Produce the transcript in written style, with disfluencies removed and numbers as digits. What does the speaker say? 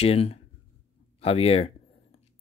Javier.